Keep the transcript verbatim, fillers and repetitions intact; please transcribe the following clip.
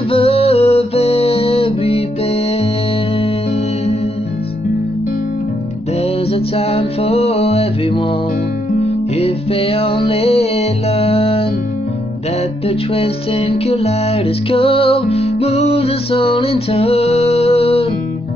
The very best. There's a time for everyone, if they only learn that the twisting kaleidoscope moves us all in turn.